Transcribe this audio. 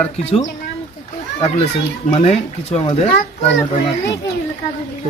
আর কিছু অ্যাপ্লিকেশন মানে কিছু আমাদের পাওনাটা।